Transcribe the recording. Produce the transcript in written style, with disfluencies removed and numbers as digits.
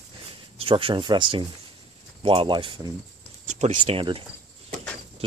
Structure infesting wildlife, and it's pretty standard.